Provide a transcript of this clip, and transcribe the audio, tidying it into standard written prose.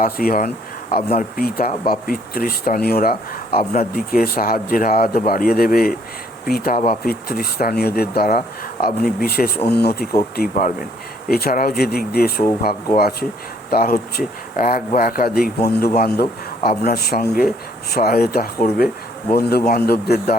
রাশি হন, আপনার পিতা বা পিতৃস্থানীয়রা আপনার দিকে সাহায্যের হাত বাড়িয়ে দেবে। পিতা বা পিতৃস্থানীয়দের দ্বারা আপনি বিশেষ উন্নতি করতেই পারবেন। এছাড়াও যে দিক দিয়ে সৌভাগ্য আছে তা হচ্ছে এক বা একাধিক বন্ধুবান্ধব আপনার সঙ্গে সহায়তা করবে। বন্ধুবান্ধবদের দ্বারা।